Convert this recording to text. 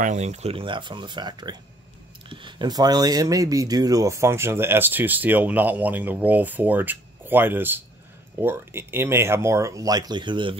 Finally including that from the factory. And finally, it may be due to a function of the S2 steel not wanting to roll forge quite as, or it may have more likelihood of